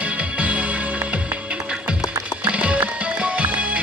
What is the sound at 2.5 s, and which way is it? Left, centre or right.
Music, right.